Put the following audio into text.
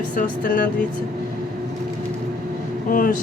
Все остальне, дивіться. Ой.